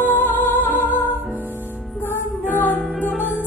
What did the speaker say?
Ganando.